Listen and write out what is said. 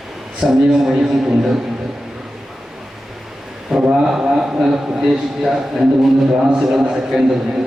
സമയം വൈകിക്കൊണ്ട് പ്രഭാ ഉദ്ദേശിച്ച 2-3 ക്ലാസ്സുകൾ നടക്കേണ്ടതുണ്ട്.